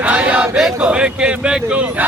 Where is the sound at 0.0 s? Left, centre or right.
Centre.